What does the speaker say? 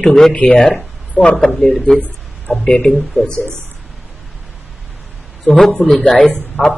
To wait here for complete this updating process. So hopefully guys,